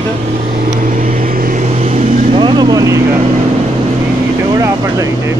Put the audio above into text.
ದಾದ ಬನ್ನಿ ಈಗ. ఇటు కూడా ఆపట్లే, ఇటే.